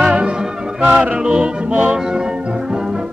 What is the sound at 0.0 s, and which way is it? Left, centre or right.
Music, right.